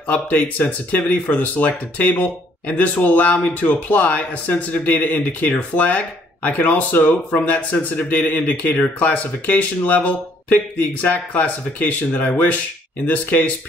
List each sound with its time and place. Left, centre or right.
0.0 s speech: left